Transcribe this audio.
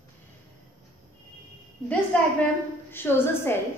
This diagram shows a cell.